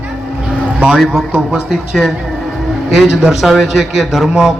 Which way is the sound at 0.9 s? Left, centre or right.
Centre.